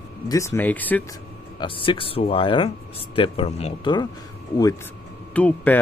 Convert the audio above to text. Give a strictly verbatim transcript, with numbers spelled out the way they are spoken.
This makes it a six wire stepper motor with two pairs.